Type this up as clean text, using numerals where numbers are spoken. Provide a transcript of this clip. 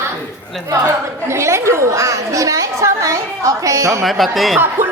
เล่น ยังเล่นอยู่อ่ะ ดีไหมชอบไหมโอเค ชอบไหมปาร์ตี้ ขอบคุณ.